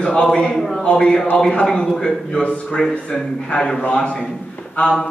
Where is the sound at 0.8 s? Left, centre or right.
Centre.